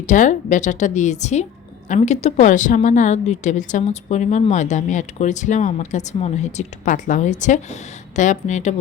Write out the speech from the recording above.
পিঠার ব্যাটারটা দিয়েছি। আমি কিন্তু পরে সামান্য আরও 2 টেবিল চামচ পরিমাণ ময়দা আমি অ্যাড করেছিলাম। আমার কাছে মনে হয়েছে একটু পাতলা হয়েছে, তাই আপনি এটা।